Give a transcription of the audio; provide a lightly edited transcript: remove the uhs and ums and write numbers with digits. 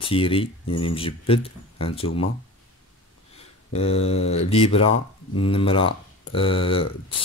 Tiré يعني مجبد. هانتوما ليبرا نمرة.